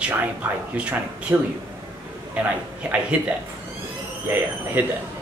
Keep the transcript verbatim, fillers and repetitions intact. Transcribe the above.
Giant pipe. He was trying to kill you. And I, I hid that. Yeah, yeah, I hid that.